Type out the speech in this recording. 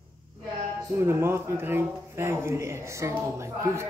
Goedemorgen iedereen, fijn jullie er zijn om mijn.